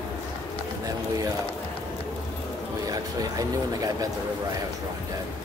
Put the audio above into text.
And then we actually, I knew when the guy bet the river I was wrong dead.